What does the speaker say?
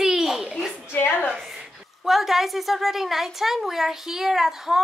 He's jealous. Well guys, it's already nighttime. We are here at home.